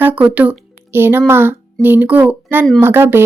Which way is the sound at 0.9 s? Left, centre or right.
Right.